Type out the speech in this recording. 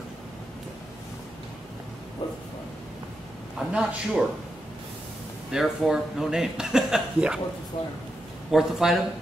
I'm not sure. Therefore, no name. Yeah. Orthophytum. Orthophytum?